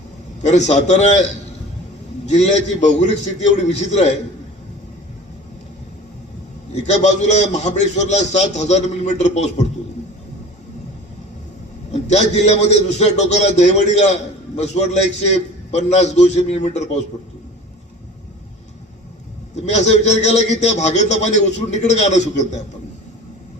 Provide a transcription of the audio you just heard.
कारण सातारा जिल्ह्याची भौगोलिक स्थिती एवढी विचित्र आहे. एका बाजूला महाबळेश्वरला 7000 मिलीमीटर पाऊस पडतो आणि त्या जिल्ह्यामध्ये दुसऱ्या टोकाला दहिवडीला, म्हसवडला 150-200 मिलीमीटर पाऊस पडतो. तर मी असा विचार केला की त्या भागातलं पाणी उचलून इकडे का आणू शकत नाही आपण?